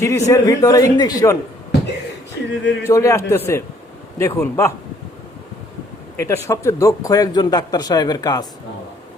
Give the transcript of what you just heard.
সিরিজের ভিতরে ইঞ্জেকশন চলে আসতেছে, দেখুন। বাহ, এটা সবচেয়ে দক্ষ একজন ডাক্তার সাহেবের কাজ।